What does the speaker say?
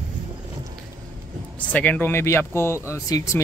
Second row में भी आपको सीट्स।